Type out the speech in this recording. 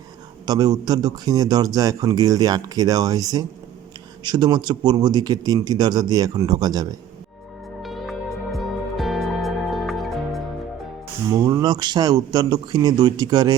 তবে উত্তর দক্ষিণের দরজা এখন গ্রিল দিয়ে আটকে দেওয়া হয়েছে। শুধুমাত্র পূর্ব দিকের তিনটি দরজা দিয়ে এখন ঢোকা যাবে। মূল নকশায় উত্তর দক্ষিণে দুইটি করে।